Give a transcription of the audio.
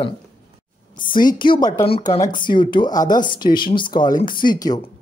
CQ button connects you to other stations calling CQ.